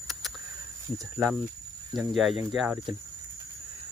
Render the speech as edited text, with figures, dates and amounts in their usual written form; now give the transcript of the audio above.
นี่จ้ะลำยังใหญ่ยังยาวดิจ้ะ